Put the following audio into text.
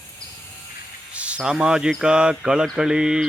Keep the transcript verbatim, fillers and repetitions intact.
ಸಾಮಾಜಿಕ ಕಳಕಳಿ.